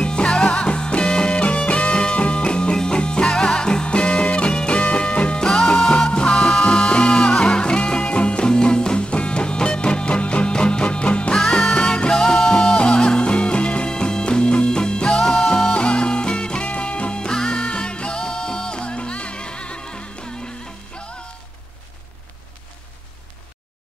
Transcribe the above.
Tear us, tear us apart. I'm yours, yours. I'm yours.